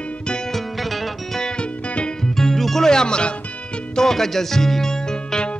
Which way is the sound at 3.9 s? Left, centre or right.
Centre.